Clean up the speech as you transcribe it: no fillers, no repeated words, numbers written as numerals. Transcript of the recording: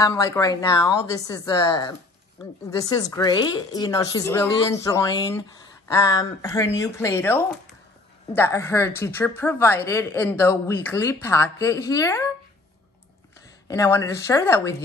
Like right now, this is great. You know, she's really enjoying her new Playdoh that her teacher provided in the weekly packet here. And I wanted to share that with you.